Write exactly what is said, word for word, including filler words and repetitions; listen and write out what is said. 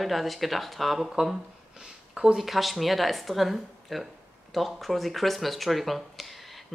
Dass ich gedacht habe, komm, Cozy Cashmere, da ist drin, äh, doch, Cozy Christmas, Entschuldigung.